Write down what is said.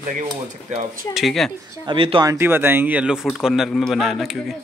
लगे वो बोल सकते हो आप। ठीक है, अब ये तो आंटी बताएंगी yellow food corner में बनाया ना, क्योंकि।